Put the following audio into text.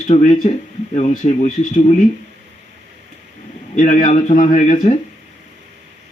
পেয়েছে এবং সেই বৈশিষ্ট্যগুলি এর আগে আলোচনা হয়ে গেছে।